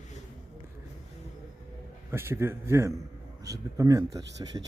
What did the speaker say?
Właściwie wiem, żeby pamiętać, co się